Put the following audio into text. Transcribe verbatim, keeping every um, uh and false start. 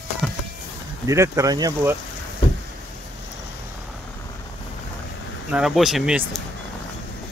Директора не было на рабочем месте.